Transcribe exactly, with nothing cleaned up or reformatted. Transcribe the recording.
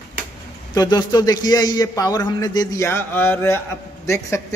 तो दोस्तों देखिए ये पावर हमने दे दिया और आप देख सकते।